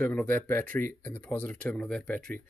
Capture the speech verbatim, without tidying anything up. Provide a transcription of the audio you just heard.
Terminal of that battery and the positive terminal of that battery.